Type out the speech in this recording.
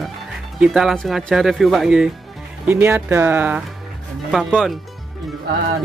Kita langsung aja review Pak nggih. Ini ada babon. Indukan.